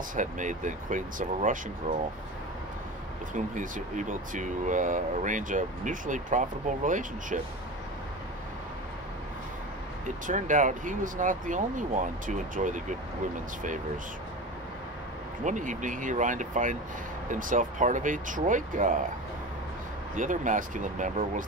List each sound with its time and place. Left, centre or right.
0.1 s speech: right
3.3 s speech: right
10.0 s speech: right
15.4 s speech: right
20.2 s speech: right